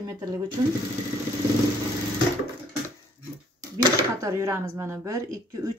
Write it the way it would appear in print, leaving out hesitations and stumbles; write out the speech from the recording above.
Metrlik uchun 5 qator yuramiz mana 1 2 3.